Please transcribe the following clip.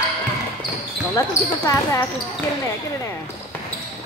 Don't let them get the side passes. Get in there. Get in there.